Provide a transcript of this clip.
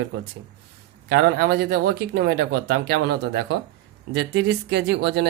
করছি, কারণ আমরা যদি ঐকিক নিয়মে এটা করতাম কেমন হতো দেখো, যে 30 কেজি ওজনের।